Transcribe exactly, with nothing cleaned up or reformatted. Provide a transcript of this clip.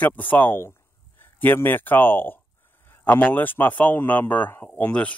Pick up the phone. Give me a call. I'm gonna list my phone number on this.